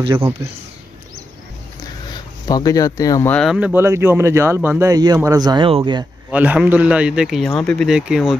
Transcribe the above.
जगहों पे भागे जाते हैं। हमने बोला कि जो हमने जाल बांधा है ये हमारा ज़ाया हो गया है। अल्हम्दुलिल्लाह ये देखें यहाँ पे भी देखें और।